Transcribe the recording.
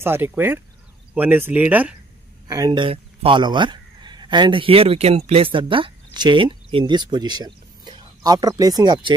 Are required. One is leader and follower, and here we can place that the chain in this position. After placing up chain,